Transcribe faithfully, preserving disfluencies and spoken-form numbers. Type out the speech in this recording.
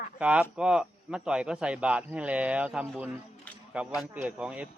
ครับก็มาต่อยก็ใส่บาตรให้แล้วทำบุญกับวันเกิดของ F.